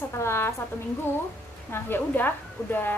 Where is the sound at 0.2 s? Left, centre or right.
Left.